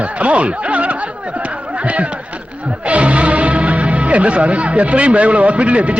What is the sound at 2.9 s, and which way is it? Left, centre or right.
Speech, right.